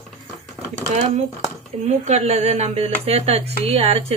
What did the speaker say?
இப்போ மூக்கடலை நம்ம இதில் சேர்த்தாச்சு. அரைச்சி.